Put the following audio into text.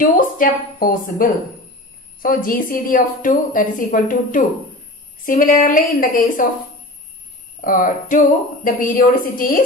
Two step possible. So GCD of 2, that is equal to 2. Similarly, in the case of 2, the periodicity is